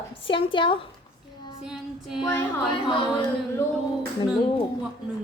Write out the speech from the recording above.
เซียงเจียว เซียงเจียว กล้วยหอมหนึ่งลูก หนึ่งลูก หนึ่ง